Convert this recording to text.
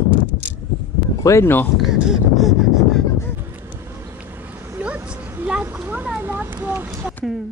Queno. L'autre, la grande à la porte.